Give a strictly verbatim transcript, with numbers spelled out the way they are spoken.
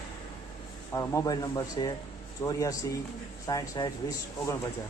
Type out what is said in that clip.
મારો mobile number છે ચોર્યાસી સાઠ સાઠ વીસ ઓગણપચાસ.